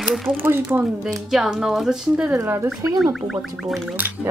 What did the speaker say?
이거 뽑고 싶었는데 이게 안 나와서 신데렐라를 3개나 뽑았지 뭐예요.